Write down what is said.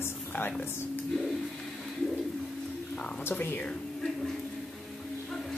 I like this. What's over here?